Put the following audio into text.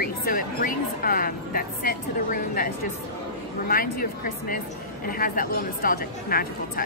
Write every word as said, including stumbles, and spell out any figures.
So it brings um, that scent to the room that is just reminds you of Christmas, and it has that little nostalgic, magical touch.